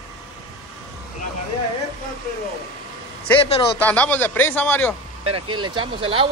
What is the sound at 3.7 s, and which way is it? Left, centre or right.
Speech, centre.